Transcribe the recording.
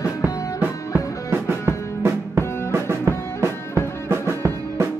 (no speech)